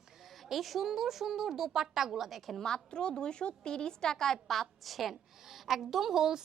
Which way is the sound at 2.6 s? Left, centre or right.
Left.